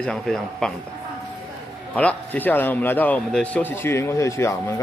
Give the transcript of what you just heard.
常非常棒的。好了，接下来我们来到了我们的休息区，员工休息区啊，我们。